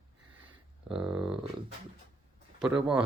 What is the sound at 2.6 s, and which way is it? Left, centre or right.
Speech, centre.